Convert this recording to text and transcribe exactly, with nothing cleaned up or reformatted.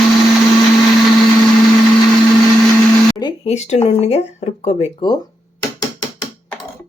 ನೋಡಿ, ಇಷ್ಟು ನುಣ್ಣಗೆ ರುಬ್ಕೋಬೇಕು.